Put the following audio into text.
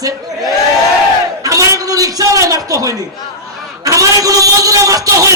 আমার কোনো রিক্সাওয়ালায় মারতে হয়নি, আমার কোনো মজুরে মারতে হয়নি।